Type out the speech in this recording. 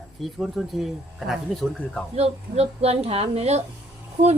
4004 ขนาดที่มีศูนย์คือเก่า รบกวนถามหน่อยเด้อคุณ